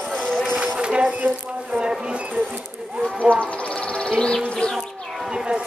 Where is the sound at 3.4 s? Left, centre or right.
Left.